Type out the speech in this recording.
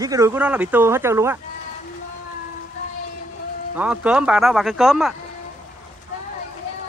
Với cái đuôi của nó là bị tưa hết trơn luôn á. Nó cớm bà đó, bà cái cớm á.